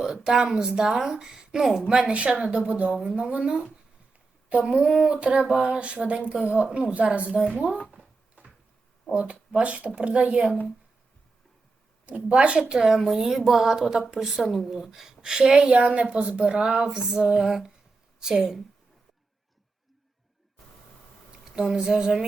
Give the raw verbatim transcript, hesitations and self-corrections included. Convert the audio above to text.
Там зда. Ну, в мене ще не добудовано воно. Тому треба швиденько його. Ну, зараз здаємо. От, бачите, продаємо. Як бачите, мені багато так плюсануло. Ще я не позбирав з цієї. Хто не зрозумів.